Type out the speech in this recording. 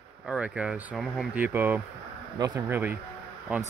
Alright guys, so I'm at Home Depot. Nothing really on